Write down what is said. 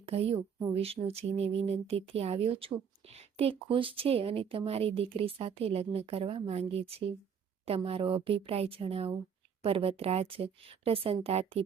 કહ્યું, હું વિષ્ણુજીને વિનંતીથી આવ્યો છું. તે ખુશ છે અને તમારી દીકરી સાથે લગ્ન કરવા માંગે છે. તમારો અભિપ્રાય જણાવો. પર્વતરાજ પ્રસન્નતાથી